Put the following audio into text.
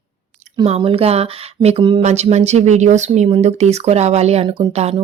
మామూలుగా మీకు మంచి మంచి వీడియోస్ మీ ముందుకు తీసుకురావాలి అనుకుంటాను.